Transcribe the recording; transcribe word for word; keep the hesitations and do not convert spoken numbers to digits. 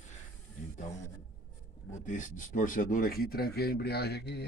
Então, botei esse distorcedor aqui e tranquei a embreagem aqui.